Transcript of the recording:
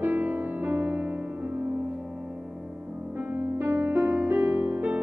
(no speech)